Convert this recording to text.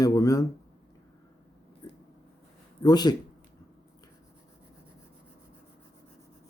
보면 요식.